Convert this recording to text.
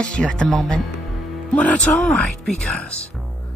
You at the moment. But that's all right, because.